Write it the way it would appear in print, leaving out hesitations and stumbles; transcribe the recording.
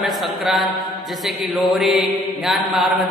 में संक्रांत, जैसे कि लोहरी, म्यांमार में।